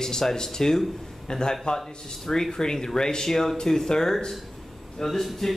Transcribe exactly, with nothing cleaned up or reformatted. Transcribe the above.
Side is two, and the hypotenuse is three, creating the ratio two thirds. Now this particular